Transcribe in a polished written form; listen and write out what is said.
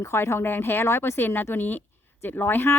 คอยทองแดงแท้100%นะตัวนี้750